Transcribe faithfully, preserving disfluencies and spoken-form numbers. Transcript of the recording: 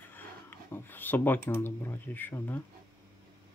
В собаке надо брать еще, да?